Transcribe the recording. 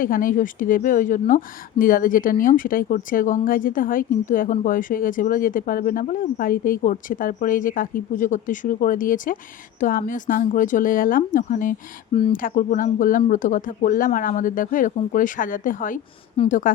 এখানেই ষষ্ঠী দেবে, ওই জন্য দিদাদের যেটা নিয়ম সেটাই করছে। আর গঙ্গায় যেতে হয়, কিন্তু এখন বয়স হয়ে গেছে বলে যেতে পারবে না বলে বাড়িতেই করছে। তারপরে এই যে কাকি পুজো করতে শুরু করে দিয়েছে, তো আমিও স্নান করে চলে গেলাম ওখানে, ঠাকুর প্রণাম করলাম, ব্রত কথা পড়লাম। আর আমাদের দেখো এরকম করে সাজাতে হয়। তো।